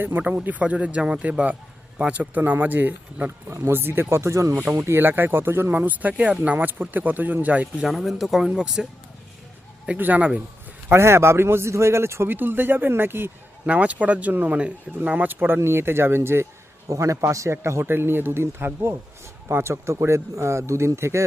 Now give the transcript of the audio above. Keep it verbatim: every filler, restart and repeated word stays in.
মোটামুটি ফজরের জামাতে বা পাঁচ ওয়াক্ত নামাজে আপনার মসজিদে কতজন, মোটামুটি এলাকায় কতজন মানুষ থাকে আর নামাজ পড়তে কতজন যায়, একটু জানাবেন তো কমেন্ট বক্সে, একটু জানাবেন। আর হ্যাঁ, বাবরি মসজিদ হয়ে গেলে ছবি তুলতে যাবেন নাকি নামাজ পড়ার জন্য, মানে একটু নামাজ পড়ার নিয়েতে যাবেন যে ওখানে পাশে একটা হোটেল নিয়ে দুদিন থাকবো, পাঁচ ওয়াক্ত করে দুদিন থেকে।